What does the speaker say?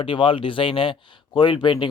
வால் design, கோயில் painting.